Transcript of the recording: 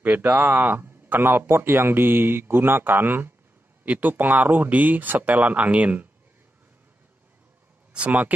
Beda knalpot yang digunakan itu pengaruh di setelan angin. Semakin